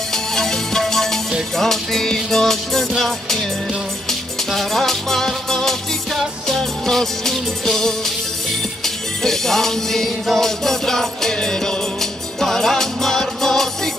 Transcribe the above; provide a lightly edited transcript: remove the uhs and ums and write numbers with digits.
De caminos me trajeron para amarnos y casarnos juntos. De caminos nos trajeron para amarnos y